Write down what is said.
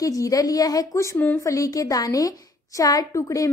के जीरा लिया है, कुछ मूंगफली के दाने, 4 टुकड़े।